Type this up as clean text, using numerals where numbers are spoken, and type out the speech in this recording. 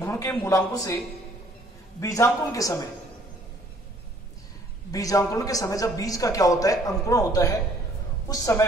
भ्रूण के मूलांकुर से बीजांकुरण के समय, बीजांकुरण के समय जब बीज का क्या होता है, अंकुरण होता है, उस समय।